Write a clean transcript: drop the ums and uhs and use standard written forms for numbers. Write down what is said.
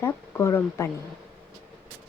Cup গরম পানি।